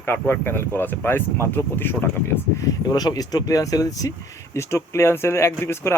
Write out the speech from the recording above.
Cutwork panel করা আছে। Price মাত্র 2500 টাকা পিস। এগুলো সব স্টক ক্লিয়ারেন্স সেলে দিচ্ছি। স্টক ক্লিয়ারেন্স সেলে এক দুই পিস করে।